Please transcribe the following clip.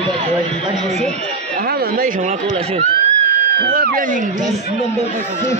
Aha, ma mai shong la ko la shu. Kuwa bia ning. Jersey number.